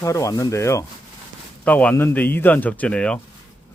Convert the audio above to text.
하러 왔는데요. 딱 왔는데 2단 적재네요.